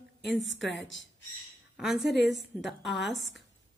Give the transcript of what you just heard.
In Scratch? Answer is the Ask.